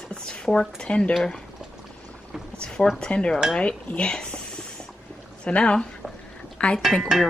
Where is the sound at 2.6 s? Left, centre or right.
Centre.